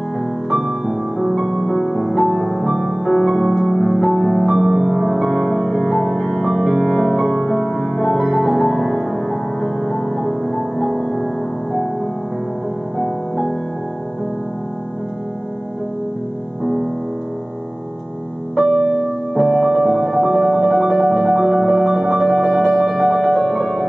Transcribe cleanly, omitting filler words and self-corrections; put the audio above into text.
(no speech)